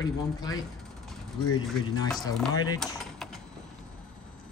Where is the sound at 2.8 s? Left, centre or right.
Centre.